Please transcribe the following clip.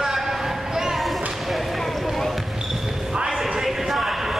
Isaac, take your time.